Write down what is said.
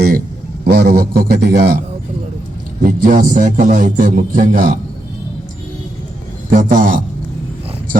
వారు ఒక్కొక్కటిగా విద్యాశాఖలో అయితే ముఖ్యంగా గత